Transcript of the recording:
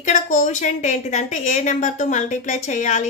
ఇక్కడ కోఎఫిషియంట్ ఏంటిదంటే ఏ నెంబర్తో మల్టిప్లై చేయాలి.